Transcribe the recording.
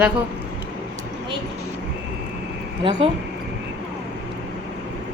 রাখো, রাখো।